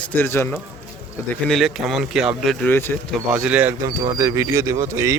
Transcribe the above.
জন্য। তো দেখে নিলে কেমন কি আপডেট রয়েছে। তো বাজলে একদম তোমাদের ভিডিও দেবো। তো এই।